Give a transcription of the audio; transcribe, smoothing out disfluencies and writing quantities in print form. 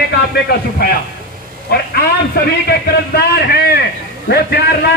का आपने कष्ट उठाया और आप सभी के कर्जदार हैं वो 4 लाख।